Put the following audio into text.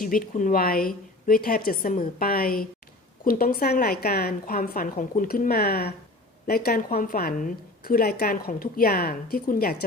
ชีวิตคุณไว้ด้วยแทบจะเสมอไป คุณต้องสร้างรายการความฝันของคุณขึ้นมา รายการความฝันคือรายการของทุกอย่างที่คุณอยากจะ